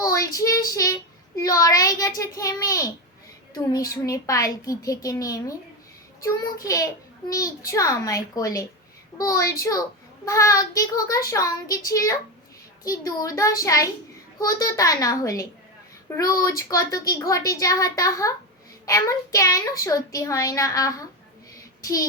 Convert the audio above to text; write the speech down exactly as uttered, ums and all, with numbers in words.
বলছি এসে লড়াই গেছে থেমে, তুমি শুনে পালকি থেকে নেমে চুমু খেয়ে নিচ্ছ আমায় কোলে, বলছো ভাগ্যে খোকা সঙ্গে ছিল, কি দুর্দশাই হতো তা না হলে। রোজ কত কি ঘটে যাহা তাহা, এমন কেন সত্যি হয় না আহা। ঠিক।